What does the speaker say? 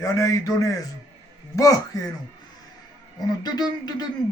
Я неї донизу. Бах кинув. Воно дудун-дудун.